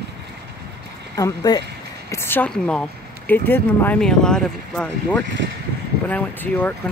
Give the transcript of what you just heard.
But it's a shopping mall. It did remind me a lot of York. When I went to York, when